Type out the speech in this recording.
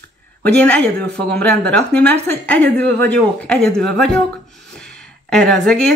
Hogy én egyedül fogom rendbe rakni, mert hogy egyedül vagyok erre az egész.